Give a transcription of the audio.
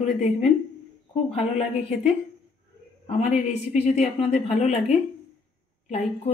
করে দেখবেন, খুব ভালো লাগে খেতে। আমার এই রেসিপি যদি আপনাদের ভালো লাগে লাইক।